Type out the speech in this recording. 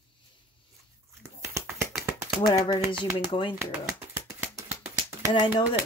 Whatever it is you've been going through. And I know that